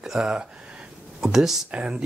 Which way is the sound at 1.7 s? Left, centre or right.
Centre.